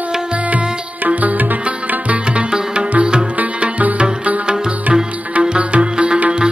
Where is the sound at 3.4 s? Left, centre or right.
Right.